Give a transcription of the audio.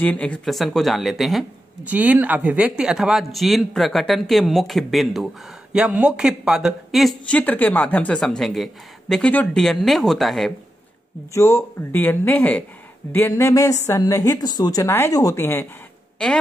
Gene expression को जान लेते हैं। जीन अभिव्यक्ति अथवा जीन प्रकटन के मुख्य बिंदु या मुख्य पद इस चित्र के माध्यम से समझेंगे। देखिए, जो डीएनए होता है, जो डीएनए है, डीएनए में सन्निहित सूचनाएं जो होती हैं।